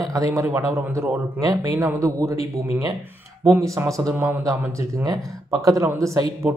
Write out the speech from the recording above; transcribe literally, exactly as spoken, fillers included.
அதே மாதிரி வடவரம் வந்து ரோடு இருக்குங்க. மெயினாக வந்து ஊரடி பூமிங்க. பூமி சமசதுரமாக வந்து அமைஞ்சிருக்குங்க. பக்கத்தில் வந்து சைட் போட்டு.